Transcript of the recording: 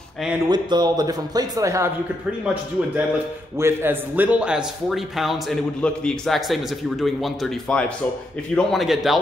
And with all the different plates that I have, you could pretty much do a deadlift with as little as 40 pounds and it would look the exact same as if you were doing 135. So if you don't want to get